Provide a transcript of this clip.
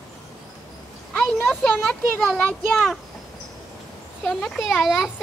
Ay, no, se van a tirar allá. Se van a tirar.